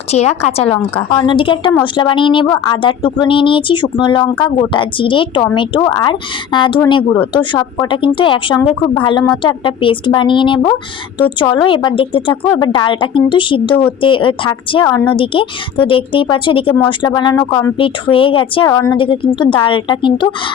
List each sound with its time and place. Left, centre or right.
0.1 s a woman's voice: left